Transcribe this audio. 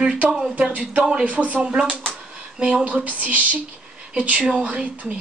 Le temps perdu dans les faux semblants, méandre psychique et tu en rythme.